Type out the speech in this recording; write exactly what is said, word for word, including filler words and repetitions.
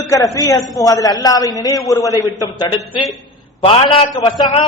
ஃபீஹ இஸ்முஹு, அதில் அல்லாஹ்வை நினைவு கூறுவதை விட்டும் தடுத்து, பாழாக்க வசகா.